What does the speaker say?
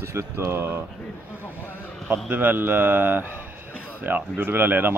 Til slutt og hadde vel, ja, burde vel ha leda.